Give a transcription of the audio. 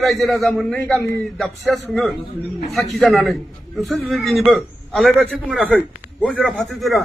रायजो राजा मोननै गामि दाबसेया सोङो साखि जानानै नोंसोर जुदि दिनैबो आलारि बाथि गोमोराखै गय जरा फाथै जरा।